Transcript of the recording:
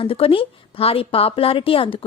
అందుకొని భారీ పాపులారిటీ అందుకుంది.